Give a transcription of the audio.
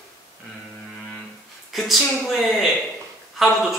그 친구의 하루도.